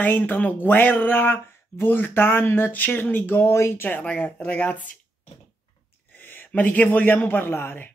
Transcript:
Entrano Guerra, Voltan, Cernigoi, cioè ragazzi, ma di che vogliamo parlare?